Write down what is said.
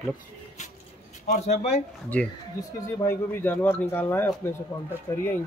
और साहब भाई जी, जिस किसी भाई को भी जानवर निकालना है अपने से कांटेक्ट करिए।